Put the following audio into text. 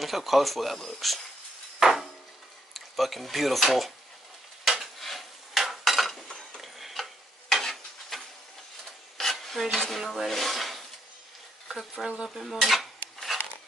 Look how colorful that looks. Fucking beautiful. We're just gonna let it cook for a little bit more.